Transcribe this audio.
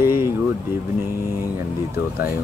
Hey, good evening. Andito tayo.